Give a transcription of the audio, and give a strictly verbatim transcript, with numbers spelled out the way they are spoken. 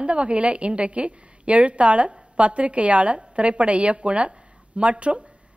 அந்த வகையில இன்றைக்கு எழுத்தாளர், பத்திரிகையாளர், திரைப்பட இயக்குனர் மற்றும்